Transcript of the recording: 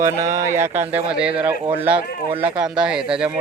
पण या कांद्यामध्ये जरा ओला ओला कांदा आहे, त्याच्यामुळे.